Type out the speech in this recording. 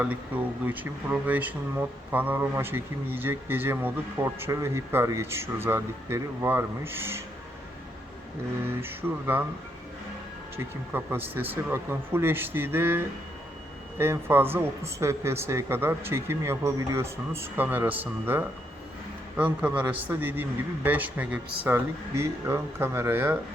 Özellikle olduğu için Professional mod, panorama çekim, yiyecek, gece modu, portre ve hiper geçiş özellikleri varmış. Şuradan çekim kapasitesi, bakın, Full HD'de en fazla 30 FPS'ye kadar çekim yapabiliyorsunuz kamerasında. Ön kamerası da dediğim gibi 5 megapiksellik bir ön kameraya.